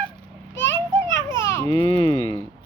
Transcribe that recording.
Pencil আছে। হুম।